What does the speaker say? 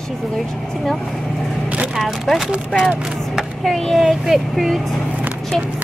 She's allergic to milk. We have Brussels sprouts, Perrier, grapefruit, chips.